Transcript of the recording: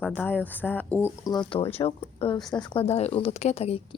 Складаю все у лоточок, все складаю у лотки, так як.